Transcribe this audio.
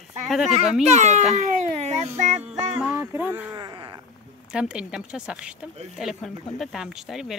გადაღება მინდოდა, მაგრამ დამტენი დამრჩა სახლში და ტელეფონი მქონდა დამჯდარი, ვერ.